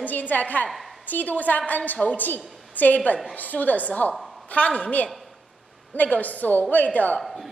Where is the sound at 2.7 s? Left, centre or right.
Left.